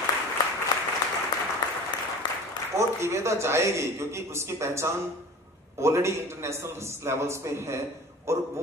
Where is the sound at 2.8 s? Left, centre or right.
Right.